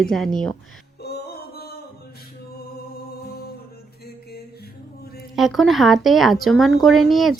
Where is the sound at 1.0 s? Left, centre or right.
Left.